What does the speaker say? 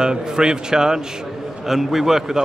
Free of charge, and we work with our